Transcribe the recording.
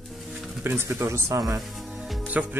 В принципе, то же самое. Все, в